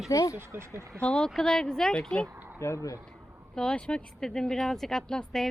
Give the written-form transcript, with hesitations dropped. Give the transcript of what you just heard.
Koş koş koş koş. Hava o kadar güzel Bekle. ki Gel buraya. dolaşmak istedim birazcık Atlas'ta.